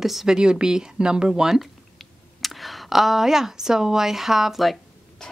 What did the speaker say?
This video would be number one. Yeah, so I have like